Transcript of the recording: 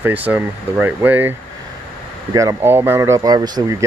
Face them the right way. We got them all mounted up. Obviously, we